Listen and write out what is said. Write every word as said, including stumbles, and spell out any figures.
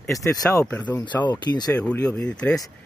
Este sábado, perdón, sábado quince de julio de dos mil veintitrés.